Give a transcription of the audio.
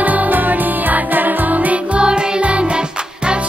Oh Lordy, I've got a home in glory land that